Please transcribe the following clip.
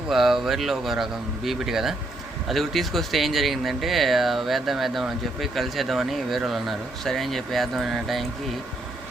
వరిలో ఒక రకం బీపీటీ కదా, అది కూడా తీసుకొస్తే ఏం జరిగిందంటే వేద్దాం వేద్దాం అని చెప్పి కలిసేద్దామని వేరే వాళ్ళు అన్నారు. సరే అని చెప్పి వేద్దాం అనే టైంకి.